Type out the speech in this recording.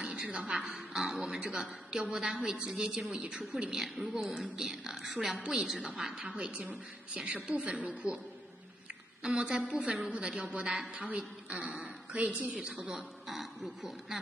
一致的话，我们这个调拨单会直接进入已出库里面。如果我们点的数量不一致的话，它会进入显示部分入库。那么在部分入库的调拨单，它会可以继续操作入库。那。